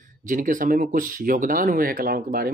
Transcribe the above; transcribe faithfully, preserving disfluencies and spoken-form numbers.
जिनके समय में कुछ योगदान हुए हैं कलाओं के बारे में।